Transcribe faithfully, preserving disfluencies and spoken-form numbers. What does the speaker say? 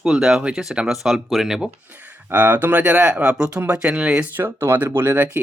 School দেওয়া হয়েছে, সেটা আমরা সলভ করে নেব। তোমরা যারা প্রথমবার চ্যানেলে এসছো, তোমাদের বলে রাখি।